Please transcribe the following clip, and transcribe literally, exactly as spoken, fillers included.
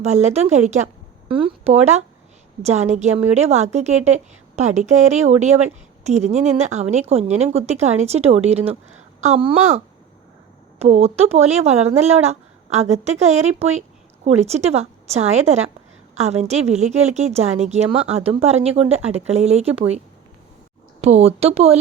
വല്ലതും കഴിക്കാം. ഉം, പോടാ. ജാനകിയമ്മയുടെ വാക്ക് കേട്ട് പടി കയറി ഓടിയവൾ തിരിഞ്ഞു നിന്ന് അവനെ കൊഞ്ഞനം കുത്തി കാണിച്ചിട്ട് ഓടിയിരുന്നു. അമ്മ, പോത്തുപോലെ വളർന്നല്ലോടാ, അകത്ത് കയറിപ്പോയി കുളിച്ചിട്ട് വാ, ചായ തരാം. അവന്റെ വിളി കേൾക്കെ ജാനകിയമ്മ അതും പറഞ്ഞുകൊണ്ട് അടുക്കളയിലേക്ക് പോയി. പോത്തുപോലെ.